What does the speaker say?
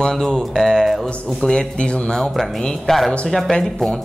Quando o cliente diz um não pra mim, cara, você já perde ponto.